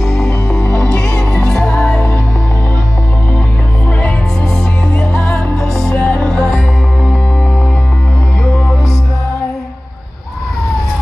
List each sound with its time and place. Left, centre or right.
0.0 s music: centre
0.3 s music: left
0.9 s music: centre
4.9 s music: centre
8.5 s music: left